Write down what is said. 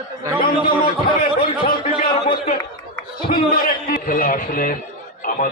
জমজমাট হবে বরিশাল বিভাগের মধ্যে সুন্দর একটি খেলা আসলে। আমাদের।